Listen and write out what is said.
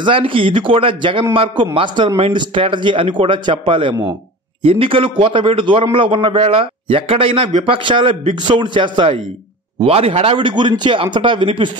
నిజానికి ఇది కూడా Jagan mark master mind strategy అని కూడా చెప్పాలేమో. ఎన్నికలు కోతవేడు దూరంలో ఉన్న వేళ ఎక్కడైనా విపక్షాలే బిగ్ సౌండ్ చేస్తాయి. వారి హడావిడి గురించే అంతటా వినిపిస్తుంది.